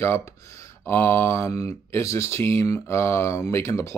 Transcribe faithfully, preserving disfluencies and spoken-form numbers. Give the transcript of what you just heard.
Up. Um, is this team uh, making the